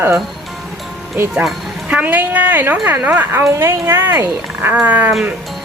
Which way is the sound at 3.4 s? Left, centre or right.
Right.